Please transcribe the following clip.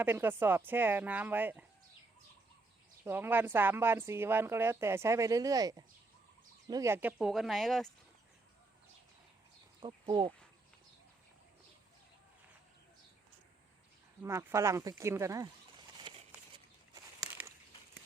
เป็นกระสอบแช่น้ำไว้2 วัน 3 วัน 4 วันก็แล้วแต่ใช้ไปเรื่อยๆนึกอยากจะปลูกอันไหนก็ปลูก หมากฝรั่งไปกินกันนะ